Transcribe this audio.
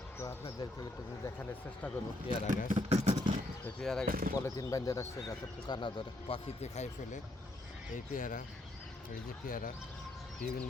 তো আপনাদেরকে একটু দেখানোর চেষ্টা করবো পেয়ারা গাছ। এই পেয়ারা গাছ পলিথিন বাঁধে রাখছে যাতে পোকা না ধরে, পাখিতে খাই ফেলে। এই পেয়ারা, এই যে পেয়ারা বিভিন্ন।